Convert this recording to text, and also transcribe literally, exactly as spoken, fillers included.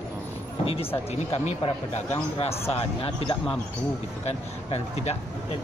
Jadi di saat ini kami para pedagang rasanya tidak mampu gitu kan, dan tidak.